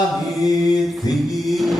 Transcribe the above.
Langit.